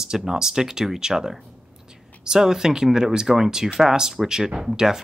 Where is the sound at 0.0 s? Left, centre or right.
Centre.